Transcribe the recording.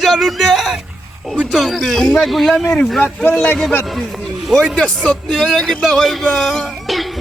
জানু নে, বুঝছস নি? উঙ্গা গুলামের হুয়াত করে লাগে বাতিজি। ওই দেশ নিয়ে কিতা হইবা?